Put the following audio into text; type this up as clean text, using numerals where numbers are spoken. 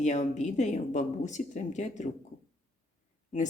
Обідає, в бабусі тремтять руки. Не.